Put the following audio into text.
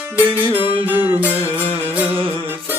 Beni öldürme.